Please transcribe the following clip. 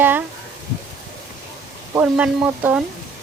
পরিমাণ মতন।